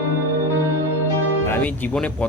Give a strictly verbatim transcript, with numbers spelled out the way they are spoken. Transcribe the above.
আর আমি জীবনে।